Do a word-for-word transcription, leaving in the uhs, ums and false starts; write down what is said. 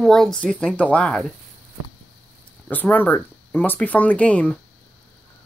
Worlds do you think they'll add? Just remember, it must be from the game.